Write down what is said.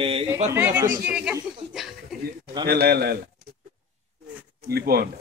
Υπάρχουν αυτές. Έλα, έλα, έλα. Λοιπόν,